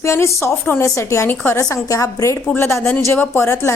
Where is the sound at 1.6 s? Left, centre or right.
Left.